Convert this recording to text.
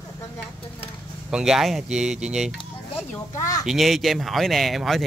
Con gái hả chị Nhi? Con gái ruột á. Chị Nhi cho em hỏi nè, em hỏi.